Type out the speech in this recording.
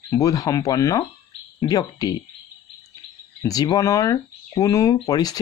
বোধসম্পন্ন ব্যক্তি। জীৱনৰ কোনো পৰিস্থিতি।